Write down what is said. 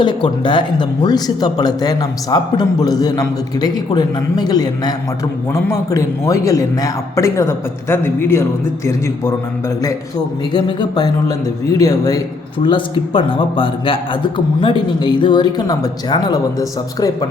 கொண்ட இந்த முள் சீத்தாப்பழத்தை நாம் சாப்பிடும் பொழுது நமக்கு கிடைக்கக்கூடிய நன்மைகள் என்ன மற்றும் குணமாக்கக்கூடிய நோய்கள் என்ன அப்படிங்கிறத பற்றி தான் இந்த வீடியோவில் வந்து தெரிஞ்சுக்க போகிறோம் நண்பர்களே. ஸோ மிக மிக பயனுள்ள இந்த வீடியோவை ஃபுல்லாக ஸ்கிப் பண்ணாமல் பாருங்கள். அதுக்கு முன்னாடி நீங்கள் இது வரைக்கும் நம்ம சேனலை வந்து சப்ஸ்கிரைப் பண்ண